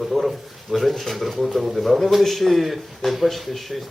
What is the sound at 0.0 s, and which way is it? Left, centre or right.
Speech, centre.